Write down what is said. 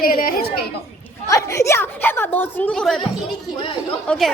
내가 해줄게 이거. 야, 해봐. 너 중국어로 해봐. 오케이.